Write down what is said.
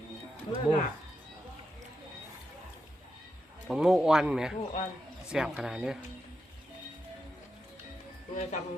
โม่ ผมโม่อ่อนไหม โอ้อ่อน แซ่บขนาดนี้ เงยจำ